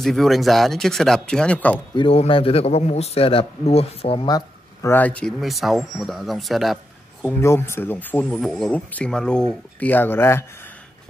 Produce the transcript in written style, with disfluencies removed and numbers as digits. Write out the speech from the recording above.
Review đánh giá những chiếc xe đạp chính hãng nhập khẩu. Video hôm nay em giới thiệu các bác mẫu xe đạp đua Format Ride 96, một dòng xe đạp khung nhôm sử dụng full một bộ group Shimano Tiagra.